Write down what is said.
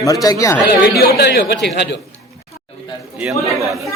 મરચા ક્યાં? વિડીયો ઉતારજો પછી ખાજો. એમ બોલો.